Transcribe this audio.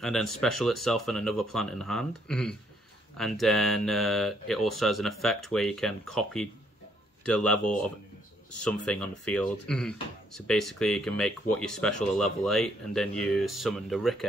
And then special itself and another plant in hand. And then it also has an effect where you can copy the level of something on the field. So basically you can make what you special a level 8, and then you summon the Rikka